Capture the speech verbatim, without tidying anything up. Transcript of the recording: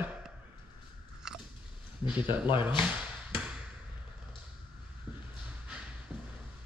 Let me get that light on.